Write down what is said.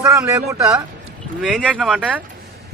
అవసరం లేకుండా మేము ఏం చేసినామంటే.